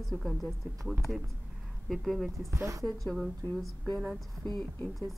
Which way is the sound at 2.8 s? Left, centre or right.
Centre.